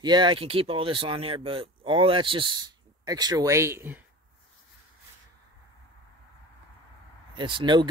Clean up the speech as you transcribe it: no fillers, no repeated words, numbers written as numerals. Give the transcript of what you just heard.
Yeah, I can keep all this on here, but all that's just extra weight. It's no